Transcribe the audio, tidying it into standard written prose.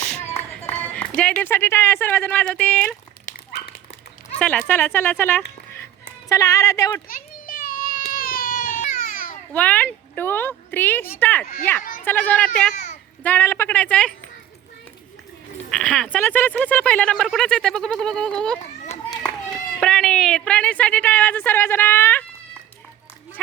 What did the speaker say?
जयदीपसाठी टाळ्या सर्वजण वाजवतील. चला चला चला चला चला. आराध्या उठ. 1 2 3 स्टार्ट. या, चला जोरात या. झाडाला पकडायचंय. हा, चला चला चला चला. पहिला नंबर कुणाचा येतंय? बघू बघू बघू बघू बघू. प्रणीत. प्रणीतसाठी टाळ्या वाजवा सर्वजण.